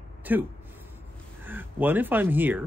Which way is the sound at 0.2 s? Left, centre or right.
Centre.